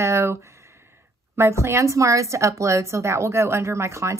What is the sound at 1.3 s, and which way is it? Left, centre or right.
Speech, right.